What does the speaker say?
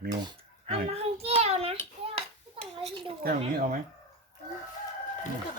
มิว เอามาให้แก้วนะแก้วที่ต้องเอาที่ดู แก้วอย่างนี้เอาไหม